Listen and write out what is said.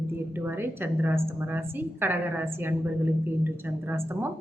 8 வரை சந்திராஸ்தம ராசி. கடகராசி அன்பர்களுக்கு இன்று சந்திராஸ்தமம்.